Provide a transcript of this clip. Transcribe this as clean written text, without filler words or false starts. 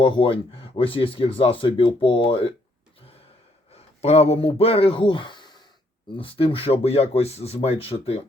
Вогонь російських засобів по правому берегу з тим, щоб якось зменшити.